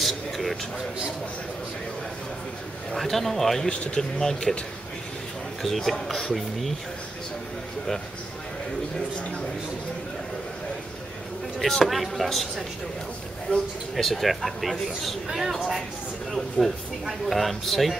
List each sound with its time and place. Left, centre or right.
0.0 s a sound: centre
2.9 s a man's voice: centre
3.6 s speech: left
4.2 s a man's voice: centre
5.6 s a man's voice: centre
11.8 s a man's voice: centre
16.3 s a man's voice: centre